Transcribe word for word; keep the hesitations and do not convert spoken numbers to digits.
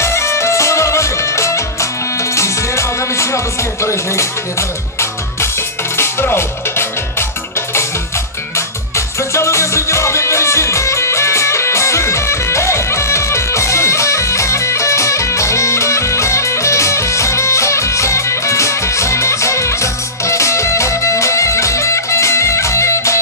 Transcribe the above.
Solo beraber. İsteyen adam için atısı getir. Yeter. Bravo. Special gelsin Ahmetler için. Isır. Hey. Isır.